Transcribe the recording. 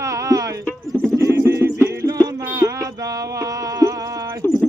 যিনি দিল না দাওয়ায়।